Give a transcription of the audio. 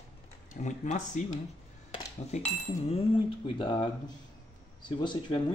É muito macio, né? Então tem que ir com muito cuidado. Se você tiver muito